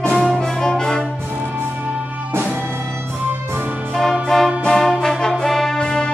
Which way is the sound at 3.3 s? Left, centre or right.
Right.